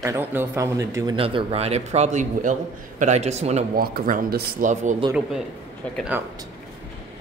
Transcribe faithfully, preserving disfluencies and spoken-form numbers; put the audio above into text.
I don't know if I want to do another ride. I probably will, but I just want to walk around this level a little bit. Check it out.